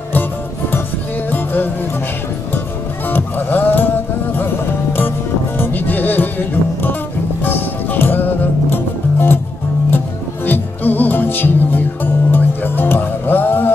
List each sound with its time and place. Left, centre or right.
0.1 s music: left
3.1 s music: left
5.6 s music: left